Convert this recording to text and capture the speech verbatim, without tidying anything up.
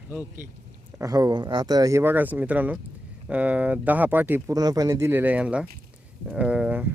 Okay. हो, आता हे बघा मित्रांनो, अं, दहा पाठी पूर्णपणे दिलेल्या आहे यांना. अं,